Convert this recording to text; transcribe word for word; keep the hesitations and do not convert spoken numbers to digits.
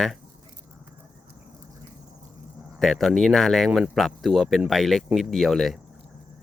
แต่ตอนนี้หน้าแล้งมันปรับตัวเป็นใบเล็กนิดเดียวเลย